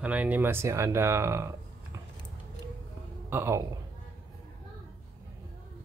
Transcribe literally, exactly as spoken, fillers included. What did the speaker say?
Karena ini masih ada, oh, oh.